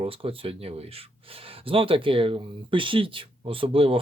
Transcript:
Розклад сьогодні вийшов. Знов таки, пишіть, особливо.